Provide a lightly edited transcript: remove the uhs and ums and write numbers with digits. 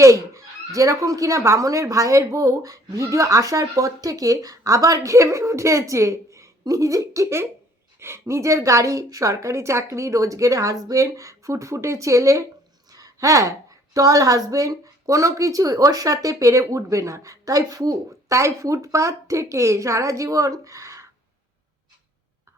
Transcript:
এই যেরকম কিনা বামনের ভাইয়ের বউ ভিডিও আসার পর থেকে আবার ঘেমে উঠেছে নিজেকে, নিজের গাড়ি, সরকারি চাকরি, রোজগেরে হাজবেন্ড, ফুটফুটে ছেলে, হ্যাঁ, টল হাজবেন্ড, কোনো কিছু ওর সাথে পেরে উঠবে না। তাই ফুটপাত থেকে সারা জীবন।